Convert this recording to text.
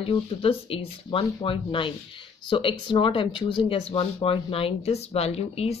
To this is 1.9. So x naught I'm choosing as 1.9. This value is